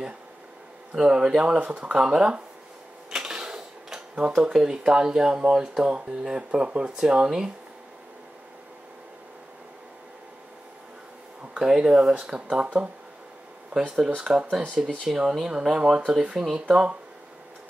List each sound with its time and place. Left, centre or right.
0.9 s speech: centre
2.0 s speech: centre
3.1 s a sound: centre
4.4 s speech: centre
11.5 s speech: centre
13.8 s speech: centre